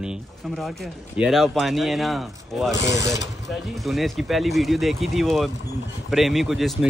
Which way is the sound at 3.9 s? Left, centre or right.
Centre.